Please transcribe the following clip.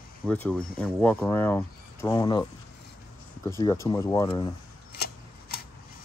Literally, and walk around throwing up because she got too much water in her.